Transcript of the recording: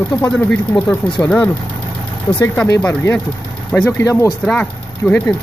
Eu tô fazendo um vídeo com o motor funcionando. Eu sei que tá meio barulhento, mas eu queria mostrar que o retentor